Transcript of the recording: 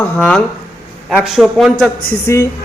Hang 150 CC.